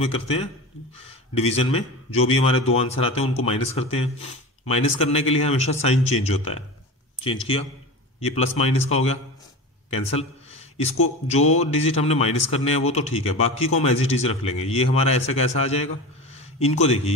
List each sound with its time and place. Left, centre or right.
0.0 s speech: centre
8.2 s speech: centre
9.8 s a sound: centre
11.2 s speech: centre